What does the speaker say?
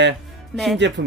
네. 신제품.